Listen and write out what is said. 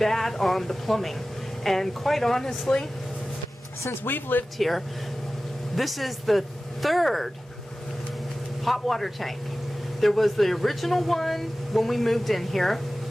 Bad on the plumbing. And quite honestly, since we've lived here, this is the third hot water tank. There was the original one when we moved in here.